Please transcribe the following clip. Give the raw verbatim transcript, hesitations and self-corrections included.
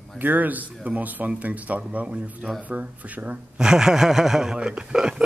Gear is the most fun thing to talk about when you're a photographer, for sure. But like,